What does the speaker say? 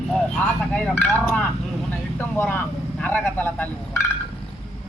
ஆசை கையில போடுறான், உன்னை இட்டும் போறான், நரகத்தால தள்ளி விடுறான்.